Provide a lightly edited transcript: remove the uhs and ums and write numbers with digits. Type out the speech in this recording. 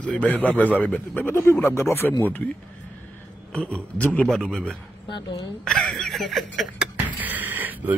Bèbèt pa fè sa, Bèbèt. Bèbèt, anpil moun ap gade w ap fè m wont wi. Oh, oh. Di moun yo padon, Bèbèt. Padon.